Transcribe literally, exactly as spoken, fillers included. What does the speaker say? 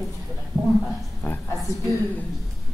De répondre à, à ces deux.